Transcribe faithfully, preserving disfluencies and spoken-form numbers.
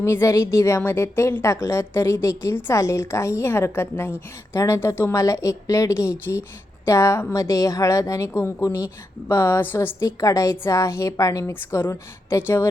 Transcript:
तुम्ही जरी दिव्यामध्ये तेल टाकलं तरी देखील चालेल, काही हरकत नाही. त्यानंतर तुम्हाला एक प्लेट घ्यायची, त्यामध्ये हळद आणि कुंकुनी ब स्वस्तिक काढायचं आहे पाणी मिक्स करून. त्याच्यावर.